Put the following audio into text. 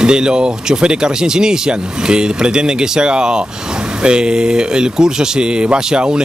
De los choferes que recién se inician, que pretenden que se haga el curso, se vaya a una